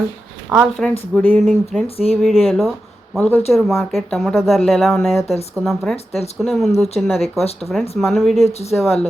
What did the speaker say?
All friends, good evening friends. ఈ వీడియోలో Molakalacheruvu market టమాటా ధరలు ఎలా ఉన్నాయో తెలుసుకుందాం ఫ్రెండ్స్. తెలుసుకునే ముందు చిన్న రిక్వెస్ట్ ఫ్రెండ్స్, మన వీడియో చూసేవాళ్ళు.